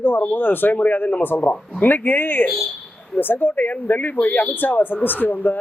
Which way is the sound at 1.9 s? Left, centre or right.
Left.